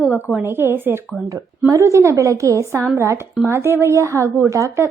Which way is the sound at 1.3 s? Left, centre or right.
Right.